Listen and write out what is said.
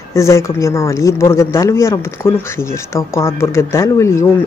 ازيكم يا مواليد برج الدلو؟ يا رب تكونوا بخير. توقعات برج الدلو اليوم.